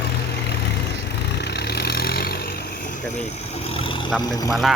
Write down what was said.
จะมีลำหนึ่งมาลาก